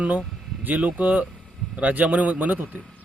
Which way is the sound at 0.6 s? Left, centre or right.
Right.